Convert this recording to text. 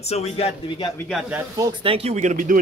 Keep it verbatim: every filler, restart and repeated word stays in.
So we got, we got, we got that, folks. Thank you. We're gonna be doing.